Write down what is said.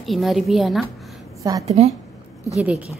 Inner भी है ना साथ में, ये देखें।